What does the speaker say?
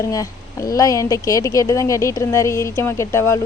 நல்லா என்கிட்ட கேட்டு கேட்டு தான் கட்டிகிட்டு இருந்தார். இரிக்கமாக கெட்டவா.